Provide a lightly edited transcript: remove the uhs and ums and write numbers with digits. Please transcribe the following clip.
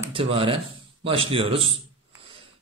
İtibaren başlıyoruz.